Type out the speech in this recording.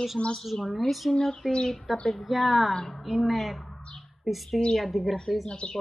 Όλους εμάς τους γονείς είναι ότι τα παιδιά είναι πιστοί αντιγραφείς, να το πω.